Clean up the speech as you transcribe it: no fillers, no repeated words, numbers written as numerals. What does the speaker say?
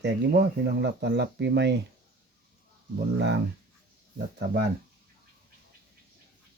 แตกอยู่บ่พี่น้องรับตอนรับปีใหม่ บนราง รัฐบาล